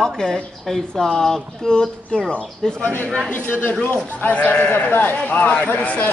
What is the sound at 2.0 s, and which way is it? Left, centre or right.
Speech, left.